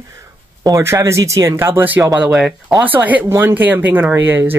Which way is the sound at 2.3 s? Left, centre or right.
Centre.